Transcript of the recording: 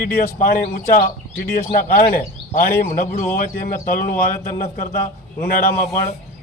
TDS પાણી ઊંચા ટીડીએસના કારણે પાણી નબળું હોવાથી અમે તલનું વાવેતર નથી કરતા. ઉનાળામાં પણ.